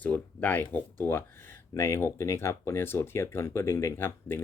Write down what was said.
สูตรได้ 6 ตัว ใน 6 ตัวนี้ครับคนในสูตรเทียบชนเพื่อดึงเด่นครับดึง